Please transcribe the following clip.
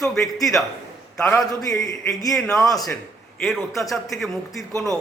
ব্যক্তিরা তারা যদি এগিয়ে না আসেন, এর অত্যাচার থেকে মুক্তির কোনো।